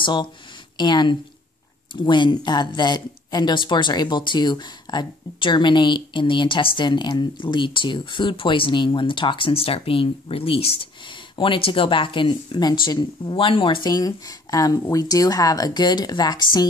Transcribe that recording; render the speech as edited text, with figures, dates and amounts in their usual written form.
And when the endospores are able to germinate in the intestine and lead to food poisoning when the toxins start being released. I wanted to go back and mention one more thing. We do have a good vaccine.